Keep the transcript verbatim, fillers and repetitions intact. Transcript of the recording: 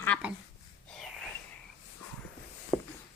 Happen.